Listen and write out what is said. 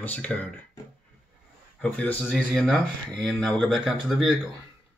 Give us a code. Hopefully this is easy enough, and now we'll go back out to the vehicle.